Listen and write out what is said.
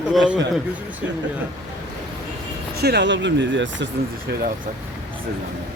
Vallahi. Gözünü seveyim ya. Şöyle alabilir miyiz ya, sırtınızı şöyle alsak? Size zahmet.